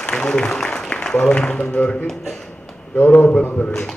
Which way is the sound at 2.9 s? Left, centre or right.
Left.